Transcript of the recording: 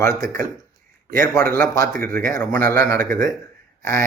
வாழ்த்துக்கள். ஏற்பாடுகள்லாம் பார்த்துக்கிட்டு இருக்கேன், ரொம்ப நல்லா நடக்குது.